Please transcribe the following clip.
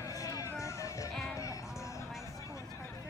Receiver, and my school is Hartford.